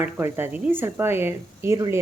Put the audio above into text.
ಮಾಡ್ಕೊಳ್ತಾ ಇದ್ದೀನಿ. ಸ್ವಲ್ಪ ಈರುಳ್ಳಿ.